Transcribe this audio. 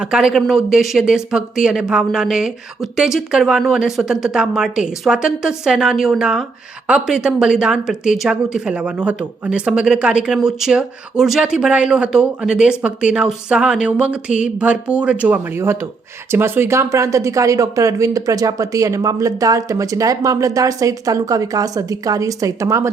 આ કાર્યક્રમનો ઉદ્દેશ્ય દેશભક્તિ અને ભાવનાને ઉત્તેજિત કરવાનો અને સ્વતંત્રતા માટે સ્વાતંત્ર્ય સેનાનીઓના અપ્રિતમ બલિદાન પ્રત્યે જાગૃતિ ફેલાવવાનો હતો અને સમગ્ર કાર્યક્રમ ઉચ્ચ ઉર્જાથી ભરાયેલો હતો અને દેશભક્તિના ઉત્સાહ અને ઉમંગથી ભરપૂર જોવા મળ્યો હતો, જેમાં સુઈગામ પ્રાંત અધિકારી ડોક્ટર અરવિંદ પ્રજાપતિ અને મામલતદાર તેમજ નાયબ મામલતદાર સહિત તાલુકા વિકાસ અધિકારી સહિત તમામ.